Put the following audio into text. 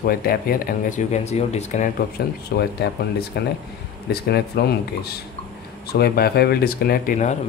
So I tap here and guys, you can see your disconnect option. So I tap on disconnect, disconnect from Mukesh. So my Wi-Fi will disconnect in our